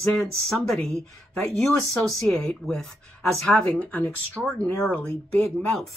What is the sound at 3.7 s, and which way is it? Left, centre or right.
Speech, left.